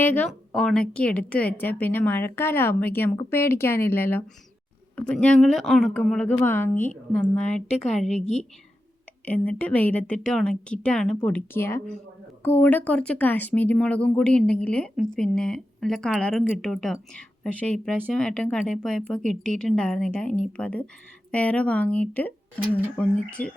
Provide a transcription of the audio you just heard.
വേഗം ഉണക്കി എടുത്ത് വെച്ചാൽ പിന്നെ മഴക്കാലം ആകുമ്പോഴേക്കും നമുക്ക് പേടിക്കാനില്ലല്ലോ. അപ്പം ഞങ്ങൾ ഉണക്കമുളക് വാങ്ങി നന്നായിട്ട് കഴുകി എന്നിട്ട് വെയിലത്തിട്ട് ഉണക്കിയിട്ടാണ് പൊടിക്കുക. കൂടെ കുറച്ച് കാശ്മീരി മുളകും കൂടി ഉണ്ടെങ്കിൽ പിന്നെ നല്ല കളറും കിട്ടും കേട്ടോ. പക്ഷേ ഇപ്രാവശ്യം ഏട്ടൻ കടയിൽ പോയപ്പോൾ കിട്ടിയിട്ടുണ്ടായിരുന്നില്ല. ഇനിയിപ്പോൾ അത് വേറെ വാങ്ങിയിട്ട് ഒന്നിച്ച്.